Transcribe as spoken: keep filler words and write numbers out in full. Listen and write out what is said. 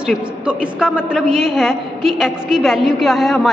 Strips. तो इसका मतलब ये है कि x की वैल्यू क्या है हमारे।